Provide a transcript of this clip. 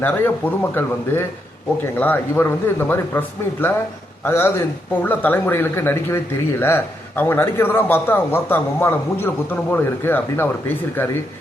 நிறைய பொதுமக்கள் வந்து ஓகேங்களா, இவர் வந்து இந்த மாதிரி ப்ரெஸ் மீட்டில், அதாவது இப்போ உள்ள தலைமுறைகளுக்கு நடிக்கவே தெரியல, அவங்க நடிக்கிறதெல்லாம் பார்த்தா அவங்க அம்மால மூஞ்சில குத்தணும் போல இருக்கு அப்படின்னு அவர் பேசியிருக்காரு.